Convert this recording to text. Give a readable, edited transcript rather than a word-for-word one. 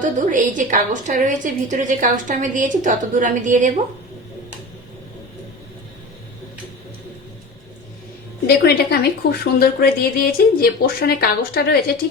দূর এই যে কাগজটা রয়েছে, ভিতরে যে কাগজটা আমি দিয়েছি তত দূর আমি দিয়ে দেব। দেখুন, এটাকে আমি খুব সুন্দর করে দিয়ে দিয়েছি। যে পোর্শনে কাগজটা রয়েছে ঠিক